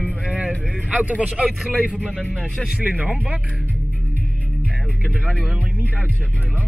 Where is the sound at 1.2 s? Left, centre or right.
Right.